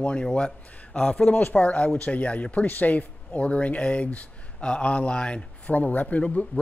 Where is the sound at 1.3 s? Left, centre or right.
Left.